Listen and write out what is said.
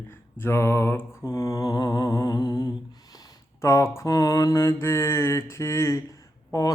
যখন, তখন দেখি।